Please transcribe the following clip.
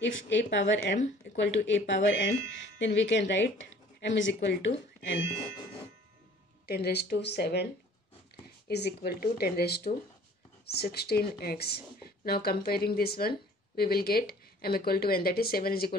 If a power m equal to a power n, then we can write m is equal to n. 10 raised to 7 is equal to 10 raised to 16x. Now comparing this one, we will get m equal to n, that is 7 is equal